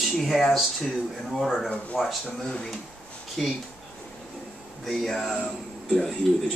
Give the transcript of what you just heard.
She has to, in order to watch the movie, keep the But out here, they